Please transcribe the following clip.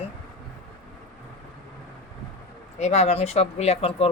এভাবে আমি সবগুলো এখন করব।